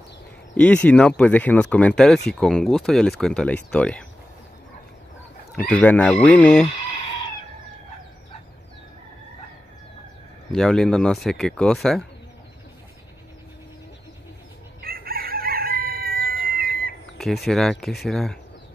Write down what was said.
Y si no, pues dejen los comentarios y con gusto yo les cuento la historia. Y pues vean a Winnie. Ya oliendo no sé qué cosa. ¿Qué será? ¿Qué será?